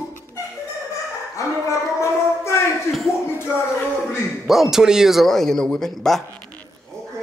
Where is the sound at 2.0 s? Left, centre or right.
Left.